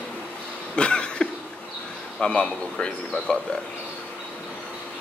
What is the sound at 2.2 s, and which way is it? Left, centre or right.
Speech, centre.